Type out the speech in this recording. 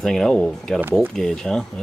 Thinking, oh, got a bolt gauge, huh?